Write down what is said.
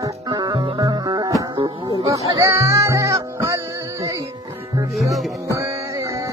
وحلال.